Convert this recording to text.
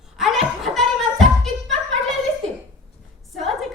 अनेक म्हातारी माणसं कितपत पडलेली दिसतील. सहज.